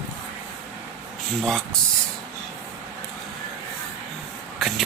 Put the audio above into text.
Box. கண்டிப்பாக.